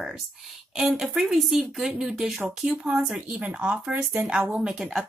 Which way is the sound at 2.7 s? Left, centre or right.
Right.